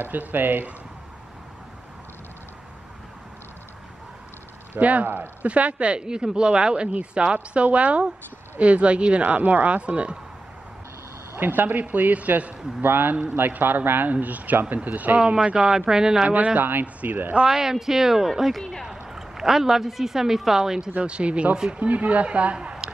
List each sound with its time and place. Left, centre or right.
0.0 s a man's voice: right
4.7 s a man's voice: right
5.0 s a man's voice: right
5.5 s speech: right
11.3 s a man's voice: right
12.8 s a man's voice: right
15.1 s speech: centre
16.3 s a man's voice: right
17.5 s speech: centre
18.6 s speech: centre
18.9 s speech: centre
20.9 s speech: right